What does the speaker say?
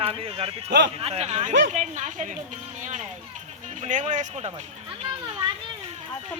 ఇప్పుడు నేను కూడా వేసుకుంటా మరి.